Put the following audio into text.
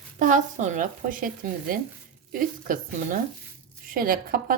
Daha sonra poşetimizin üst kısmını şöyle kapat.